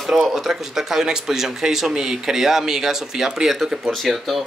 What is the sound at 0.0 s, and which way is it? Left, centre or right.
Speech, centre.